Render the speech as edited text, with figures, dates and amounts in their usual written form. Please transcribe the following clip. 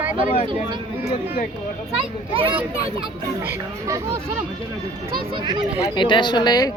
এটা আসলে।